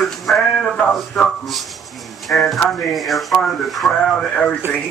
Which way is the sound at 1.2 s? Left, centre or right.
Centre.